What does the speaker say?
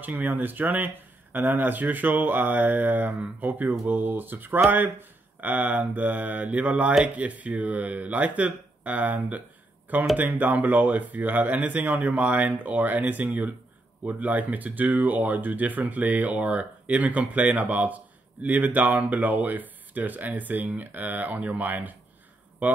Watching me on this journey. And then, as usual, I hope you will subscribe and leave a like if you liked it, and commenting down below if you have anything on your mind or anything you would like me to do or do differently or even complain about. Leave it down below if there's anything on your mind.